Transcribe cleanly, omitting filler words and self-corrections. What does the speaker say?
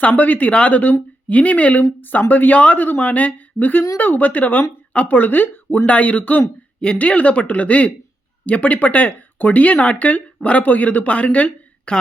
சம்பவித்திராததும் இனிமேலும் சம்பவியாததுமான மிகுந்த உபத்திரவம் அப்பொழுது உண்டாயிருக்கும் என்று எழுதப்பட்டுள்ளது. எப்படிப்பட்ட கொடிய நாட்கள் வரப்போகிறது பாருங்கள்.